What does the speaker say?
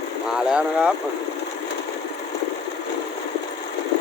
มาแล้วนะครับ